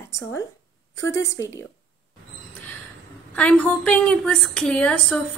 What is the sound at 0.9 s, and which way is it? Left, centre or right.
Speech, left.